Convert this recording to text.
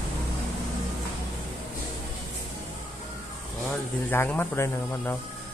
Đó, thì dán cái mắt vào đây là các bạn đâu.